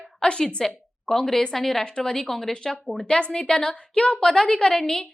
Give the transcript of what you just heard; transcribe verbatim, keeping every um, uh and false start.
अशीच आहे. काँग्रेस आणि राष्ट्रवादी काँग्रेसच्या कोणत्याच नेत्यानं किंवा पदाधिकाऱ्यांनी.